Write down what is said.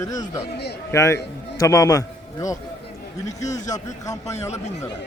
Veriyoruz da. Yani tamamı. Yok. 1200 yapıyor, kampanyalı 1000 lira.